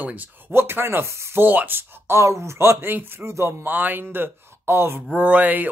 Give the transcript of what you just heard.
What kind of thoughts are running through the mind of Bray